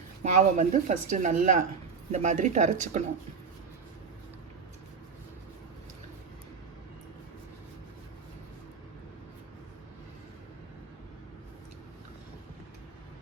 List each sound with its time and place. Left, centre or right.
0.2 s a woman's voice: right